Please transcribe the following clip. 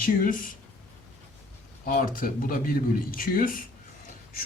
200 artı bu da 1 bölü 200.